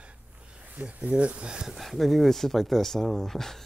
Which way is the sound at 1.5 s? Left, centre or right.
Centre.